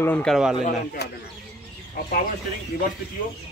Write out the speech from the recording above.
Loan करवा लेना। Loan करा देना। और power steering, reverse PTO.